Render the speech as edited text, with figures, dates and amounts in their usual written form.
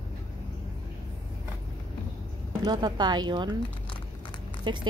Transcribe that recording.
Glutathione, 60.